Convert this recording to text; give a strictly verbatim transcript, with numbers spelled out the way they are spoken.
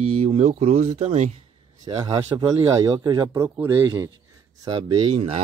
E o meu Cruze também. Se arrasta pra ligar. E ó que eu já procurei, gente, saber em nada.